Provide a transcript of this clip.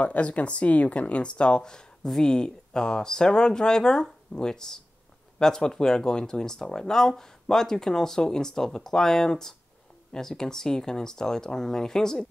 As you can see, you can install the server driver, which that's what we are going to install right now, but you can also install the client. As you can see, you can install it on many things.